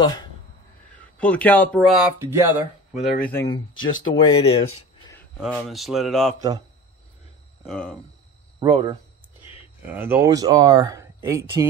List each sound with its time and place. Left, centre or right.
0.9 s speech: centre
3.3 s speech: centre
5.4 s speech: centre
7.6 s speech: centre
8.5 s speech: centre